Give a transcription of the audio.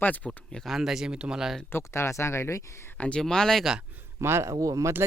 5 फूट एक अंदाजे मी तुम्हाला ठोकताळा सांगायलो आहे. आणि जे माल आहे का माल मधला.